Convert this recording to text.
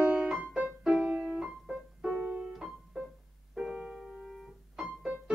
(no speech)